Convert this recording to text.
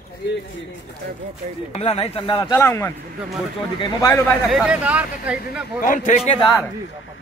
ठीक ठीक, मामला नहीं समझाना चला हूँ मोबाइल वोबाइल रखा। ठेकेदार का कही थी ना। कौन ठेकेदार?